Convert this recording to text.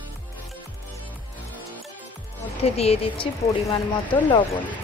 মধ্যে দিয়ে দিচ্ছি পরিমাণ মতো লবণ।